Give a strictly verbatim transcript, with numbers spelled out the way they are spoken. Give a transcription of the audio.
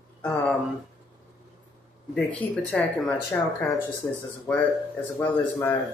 Um, they keep attacking my child consciousness as well, as well as my